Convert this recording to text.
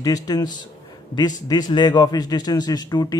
Distance, this leg of its distance is 2t.